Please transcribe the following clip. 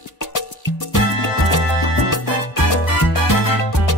(no speech)